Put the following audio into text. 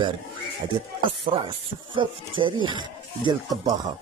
بارد. هذه أسرع سفه في التاريخ ديال الطباخه.